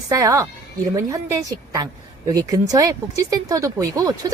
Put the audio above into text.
있어요. 이름은 현대식당. 여기 근처에 복지센터도 보이고.